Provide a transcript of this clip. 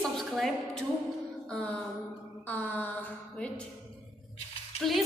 Subscribe to wait. Please.